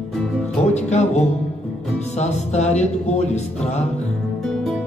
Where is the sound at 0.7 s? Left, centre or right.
Left.